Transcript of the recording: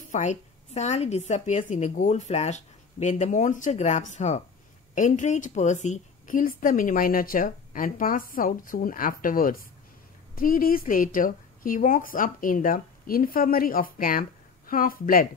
Fight, Sally disappears in a gold flash when the monster grabs her. Enraged Percy kills the Minotaur and passes out soon afterwards. 3 days later, he walks up in the infirmary of camp, half blood.